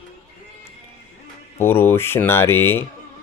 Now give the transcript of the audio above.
পুরুষ, নারী।